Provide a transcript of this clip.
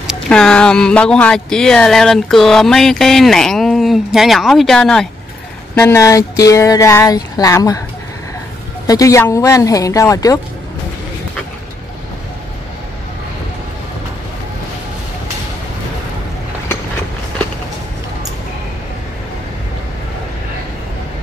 Ba cô Hoa chỉ leo lên cưa mấy cái nạn nhỏ nhỏ phía trên thôi, nên chia ra làm cho chú Dân với anh Hiền ra ngoài trước.